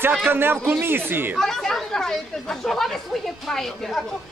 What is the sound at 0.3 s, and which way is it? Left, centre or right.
Speech, right.